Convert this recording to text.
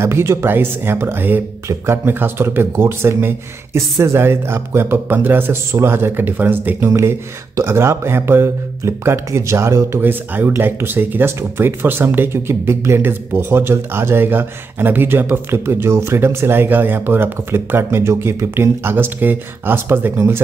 अभी जो प्राइस यहाँ पर है फ्लिपकार्ट में खासतौर पे गोट सेल में, इससे ज़्यादा आपको यहाँ पर 15 से 16 हज़ार का डिफरेंस देखने को मिले। तो अगर आप यहाँ पर फ्लिपकार्ट के लिए जा रहे हो तो guys I would like to say कि just wait for some day, क्योंकि big billion days बहुत जल्द आ जाएगा। एंड अभी जो यहाँ पर जो फ्रीडम सेल आएगा यहाँ पर आपको फ्लिपकार्ट में, जो कि 15 अगस्त के आसपास देखने को मिल।